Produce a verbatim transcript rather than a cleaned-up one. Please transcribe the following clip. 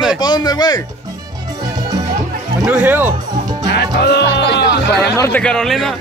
¿Para dónde, güey? A New Hill. Ah, todo. Para Norte Carolina.